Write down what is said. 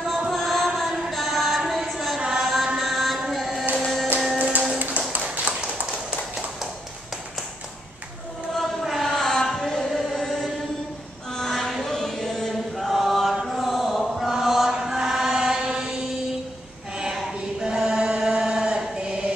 ขอพาบันดาลให้สรานานเทิน ร่วงราบรื่นอายุยืนปลอดโรคปลอดภัย Happy birthday.